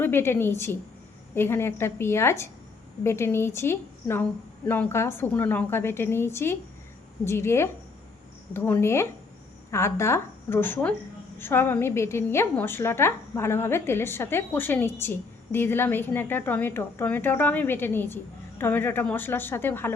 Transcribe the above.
বেটে নিয়েছি। এখানে একটা পেঁয়াজ বেটে নিয়েছি, লঙ্কা, শুকনো লঙ্কা বেটে নিয়েছি, জিরে, ধনে, আদা, রসুন সব আমি বেটে নিয়ে মশলাটা ভালোভাবে তেলের সাথে কষে নিচ্ছি। দিয়ে দিলাম এখানে একটা টমেটোটাও আমি বেটে নিয়েছি। টমেটোটা মশলার সাথে ভালো।